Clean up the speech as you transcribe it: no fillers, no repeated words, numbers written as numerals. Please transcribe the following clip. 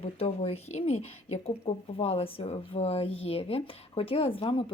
Побутової хімії, яку купувалася в Єві. Хотіла з вами.